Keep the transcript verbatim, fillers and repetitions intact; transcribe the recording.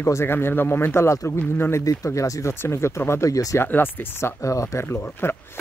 Cose cambiano da un momento all'altro, quindi non è detto che la situazione che ho trovato io sia la stessa uh, per loro. Però.